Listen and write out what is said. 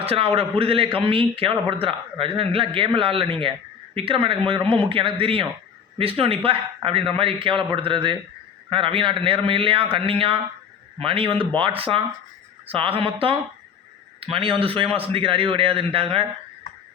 அர்ச்சனாவோட புரிதலே கம்மி, கேவலப்படுத்துகிறா. ரஜினா கேமில் ஆடல நீங்கள். விக்ரம் எனக்கு ரொம்ப முக்கியம், எனக்கு தெரியும். விஷ்ணு நிப்ப அப்படின்ற மாதிரி கேவலப்படுத்துறது. ரவி நாட்டு நேர்மை இல்லையா, கன்னிங்கா, மணி வந்து பாட்ஸான். ஸோ ஆக மொத்தம் மணி வந்து சுயமாக சிந்திக்கிற அறிவு கிடையாதுன்ட்டாங்க.